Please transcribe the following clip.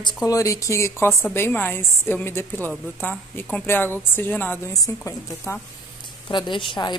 Descolorir, que coça bem mais eu me depilando, tá? E comprei água oxigenada 1,50, tá? Pra deixar aí.